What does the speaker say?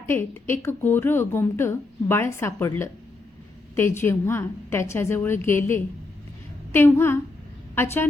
वाटेत एक गोरं गोमटं बाळ सापडलं. ते जेव्हा त्याच्याजवळ गेले तेव्हा अचानक.